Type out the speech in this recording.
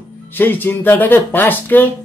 সেই চিন্তাটাকে, পাস্টকে।